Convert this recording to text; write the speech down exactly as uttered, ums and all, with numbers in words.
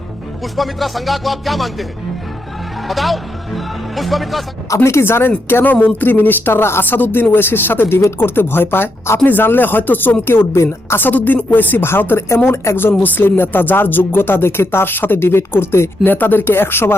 पुष्पमित्रा संघा को आप क्या मानते हैं, बताओ। पुष्पमित्रा संघ। আপনি কি জানেন কেন মন্ত্রী মিনিস্টাররা আসাদুদ্দিন ওয়েসির সাথে ডিবেট করতে ভয় পায়? আপনি জানলে হয়তো চমকে উঠবেন। আসাদুদ্দিন ওয়েসি ভারতের এমন একজন মুসলিম নেতা, যার যোগ্যতা দেখে তার সাথে ডিবেট করতে নেতাদেরকে একশো বার।